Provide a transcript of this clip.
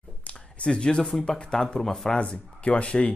Esses dias eu fui impactado por uma frase que eu achei